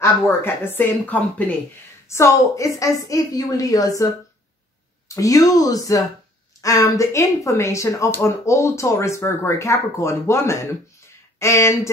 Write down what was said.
At work at the same company. So it's as if you Leos use the information of an old Taurus, Virgo, or Capricorn woman, and